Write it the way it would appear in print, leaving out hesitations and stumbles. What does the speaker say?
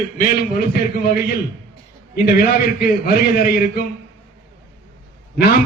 மேலும் வலு சேர்க்கும் வகையில் இந்த விழாவிற்கு வருகை தர இருக்கும் நாம்.